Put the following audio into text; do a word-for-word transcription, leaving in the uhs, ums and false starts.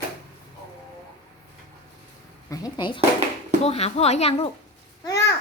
ไหนไหนโทรโทรหาพ่อยังลูก ไม่เอา